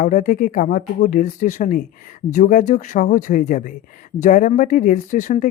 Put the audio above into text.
হাওড়া থেকে কামারপুকুর রেল স্টেশনে যোগাযোগ সহজ হয়ে যাবে। জয়রামবাটি রেল স্টেশন থেকে।